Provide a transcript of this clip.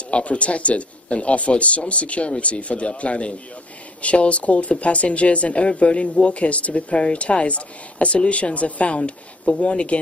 Are protected and offered some security for their planning. Scholz called for passengers and Air Berlin workers to be prioritized as solutions are found, but warned against.